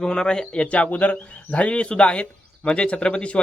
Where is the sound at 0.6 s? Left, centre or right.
Left.